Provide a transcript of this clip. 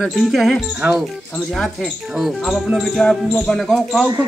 ठीक है? हाँ। हम जात हैं। हाँ। अब अपनो विचार पूरा बन गओ, काऊ को।